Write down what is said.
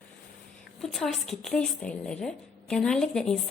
Bu tarz kitle histerileri genellikle